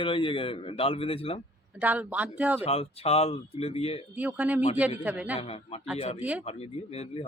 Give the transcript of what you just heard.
ওই ডাল বেঁধেছিলাম। ডাল বাঁধতে হবে, ছাল ছাল তুলে দিয়ে দিয়ে ওখানে মিডিয়া দিতে হবে না? হ্যাঁ, মাটি আর আচ্ছা, দিয়ে? ভার্মি দিয়ে বেঁধে দিলে।